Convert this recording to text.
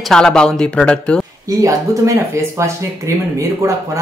చాలా బాగుంది ఈ ప్రొడక్ట్. ఈ అద్భుతమైన ఫేస్ వాష్ ని, క్రీమ్ ని మీరు కూడా.